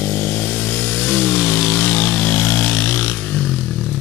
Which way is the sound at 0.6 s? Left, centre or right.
Left.